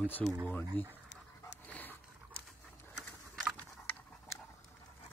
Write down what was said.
Se uvolní.